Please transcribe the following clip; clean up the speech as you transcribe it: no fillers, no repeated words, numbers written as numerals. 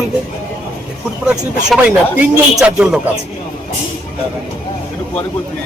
ফুরফুরা শরীফের সবাই না, তিনজন চারজন লোক আছে।